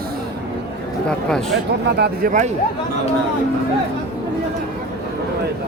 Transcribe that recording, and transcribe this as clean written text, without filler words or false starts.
দাঁত পাশ। তোর না দা দিছে ভাই।